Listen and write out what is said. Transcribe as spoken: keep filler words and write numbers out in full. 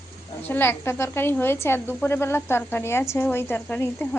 আসলে একটা তরকারি হয়েছে, আর দুপুরে বেলার তরকারি আছে, ওই তরকারিতে।